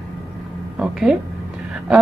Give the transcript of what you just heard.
Okay.